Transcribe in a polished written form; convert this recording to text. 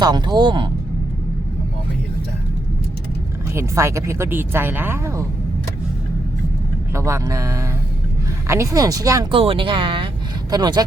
2 ทุ่ม มองไม่เห็นแล้วจ้ะ เห็นไฟกระพริบก็ดีใจแล้ว ระวังนะ อันนี้ถนนชยางกูลนะคะ ถนนช